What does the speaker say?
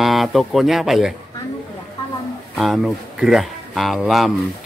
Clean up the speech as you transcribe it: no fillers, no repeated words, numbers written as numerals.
Tokonya apa ya? Anugerah Alam. Anugerah Alam.